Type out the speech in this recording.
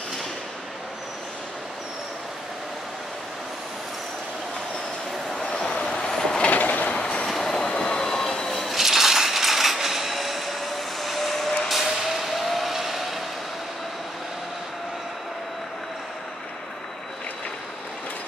(no speech)